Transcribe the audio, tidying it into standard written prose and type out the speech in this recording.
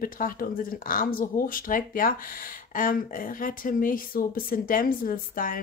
Betrachte und sie den Arm so hochstreckt, ja, rette mich, so ein bisschen Damsel-Style.